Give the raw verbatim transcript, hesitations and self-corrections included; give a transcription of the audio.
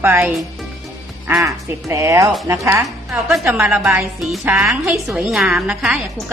ไป อ่าเสร็จแล้วนะคะ เราก็จะมาระบายสีช้างให้สวยงามนะคะอย่างครู